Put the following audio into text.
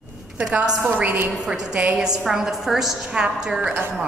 The Gospel reading for today is from the first chapter of Mark.